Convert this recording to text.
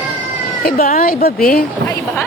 Iba, iba, be. Ay, iba?